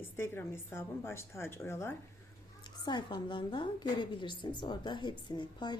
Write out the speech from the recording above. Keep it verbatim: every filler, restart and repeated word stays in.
Instagram hesabım Baştacı Oyalar sayfamdan da görebilirsiniz. Orada hepsini paylaşıyorum.